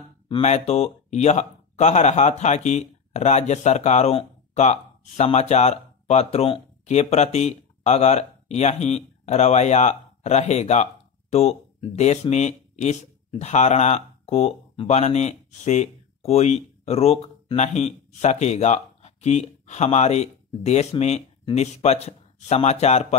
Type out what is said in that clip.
मैं तो यह कह रहा था कि राज्य सरकारों का समाचार पत्रों के प्रति अगर यही रवैया रहेगा तो देश में इस धारणा को बनने से कोई रोक नहीं सकेगा कि हमारे देश में निष्पक्ष समाचार।